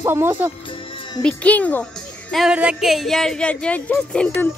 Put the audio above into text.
Famoso vikingo. La verdad que ya siento un